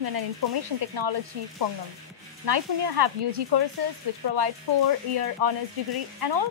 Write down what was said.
And Information Technology, Pongam. Naipunnya have UG courses which provide 4-year honors degree and all